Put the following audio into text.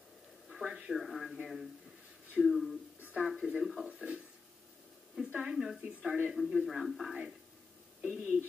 Pressure on him to stop his impulses. His diagnosis started when he was around 5. ADHD.